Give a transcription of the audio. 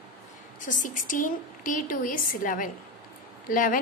So 16, T2 is 11. 11.